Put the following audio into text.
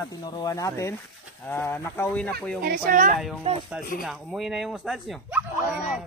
Tinuruan natin. Nakauwi na po yung kanila, yung ustads nila. Umuwi na yung ustads nyo.